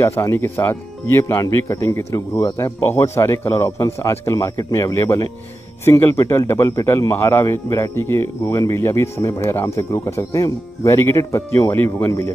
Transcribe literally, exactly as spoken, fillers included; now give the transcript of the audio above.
आसानी के साथ ये प्लांट भी कटिंग के थ्रू ग्रो होता है। बहुत सारे कलर ऑप्शंस आजकल मार्केट में अवेलेबल हैं। Single petal, double petal, Mahara variety के बोगनवेलिया भी इस समय बड़े आराम से ग्रो कर सकते हैं। वेरीगेटेड पत्तियों वाली बोगनवेलिया।